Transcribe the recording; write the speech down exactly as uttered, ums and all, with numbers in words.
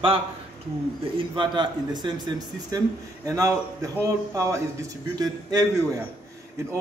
Back to the inverter in the same same system, and now the whole power is distributed everywhere in all.